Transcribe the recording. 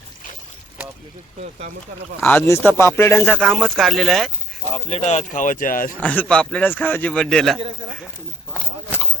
आज नुसतं पापलेटांचं कामच काढलेलं आहे. पापलेट आज खावायचे आज. आज पापलेटच खावायची बड्डेला.